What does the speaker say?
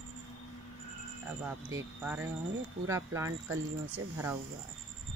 अब आप देख पा रहे होंगे पूरा प्लांट कलियों से भरा हुआ है।